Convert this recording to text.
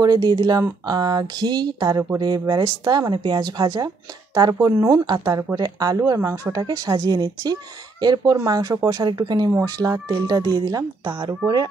পরে দিয়ে দিলাম ঘি, তার উপরে বেরেস্তা মানে পেঁয়াজ ভাজা, তারপর নুন, আর তারপরে আলু আর মাংসটাকে সাজিয়ে নিচ্ছি। এরপর মাংস কষার একটুখানি মশলা তেলটা দিয়ে দিলাম, তার উপরে।